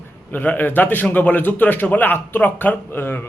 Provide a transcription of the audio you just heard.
জাতিসংঘ বলে, যুক্তরাষ্ট্র বলে আত্মরক্ষার।